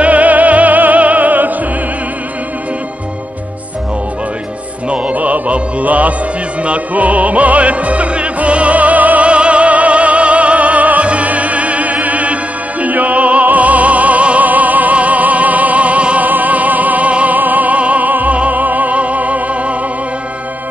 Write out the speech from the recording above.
Снова и снова во власти знакомой тревоги я.